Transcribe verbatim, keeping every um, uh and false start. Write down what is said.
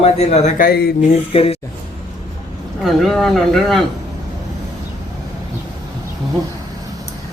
आता काही न्यूज करीस.